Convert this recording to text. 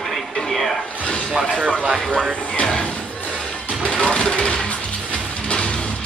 In the air. Sensor Blackbird. In the air. We've lost the lead.